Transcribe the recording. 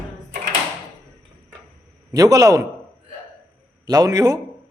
घेऊ का लावून? लावून घेऊ?